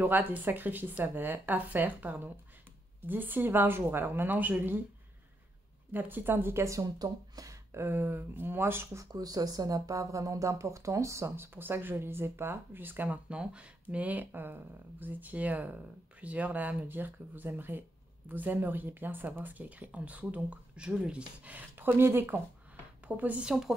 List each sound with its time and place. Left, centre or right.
0.0 s speech: right
5.9 s speech: right
7.0 s speech: right
7.7 s speech: right
9.0 s speech: right; by 23.5 s centre